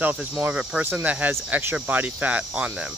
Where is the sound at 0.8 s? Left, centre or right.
Right.